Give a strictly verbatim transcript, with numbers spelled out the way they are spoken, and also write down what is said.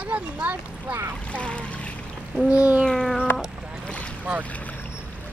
A mud flat. Meow. Mark.